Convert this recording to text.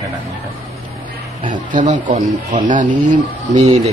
ขณะนี้ครับ แค่ว่าก่อนหน้านี้มีเด็ก